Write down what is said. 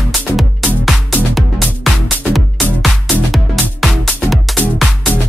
(no speech)